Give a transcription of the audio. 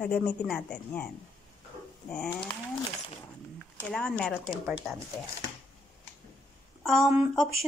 Gagamitin natin. Yan. Then, this one. Kailangan meron ito, importante. Option.